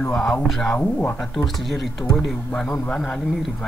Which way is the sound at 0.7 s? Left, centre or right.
Centre.